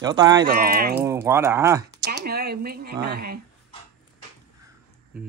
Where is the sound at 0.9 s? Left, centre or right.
Centre.